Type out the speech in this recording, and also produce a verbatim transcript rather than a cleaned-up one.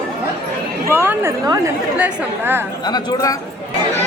బాగున్నది లోన్ ఎంత ప్లేస్ ఉందా? అన్న చూడరా.